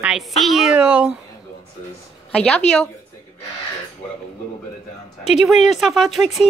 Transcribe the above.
I see you. I love you. Did you wear yourself out, Twixy?